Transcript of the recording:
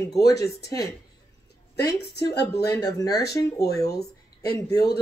Gorgeous tint thanks to a blend of nourishing oils and